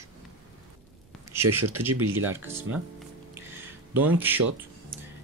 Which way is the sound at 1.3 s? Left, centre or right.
Centre.